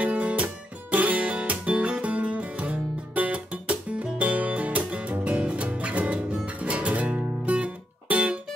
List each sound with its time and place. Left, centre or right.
0.0 s music: right